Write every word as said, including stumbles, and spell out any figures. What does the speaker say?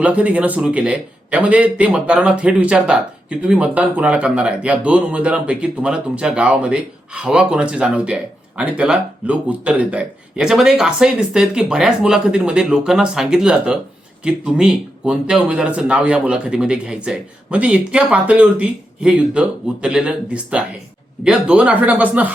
मुलाखती घेणं सुरू केलंय. त्यामध्ये ते मतदारांना थेट विचारतात की तुम्ही मतदान कुणाला करणार आहेत, या दोन उमेदवारांपैकी तुम्हाला तुमच्या गावामध्ये हवा कोणाची जाणवते आहे, आणि त्याला लोक उत्तर देत आहेत. याच्यामध्ये एक असंही दिसतंय की बऱ्याच मुलाखतींमध्ये लोकांना सांगितलं जातं की तुम्ही कोणत्या उमेदवाराचं नाव या मुलाखतीमध्ये घ्यायचं आहे. म्हणजे इतक्या पातळीवरती हे युद्ध उतरलेलं दिसतं आहे. या दोन आठवड्यांपासून.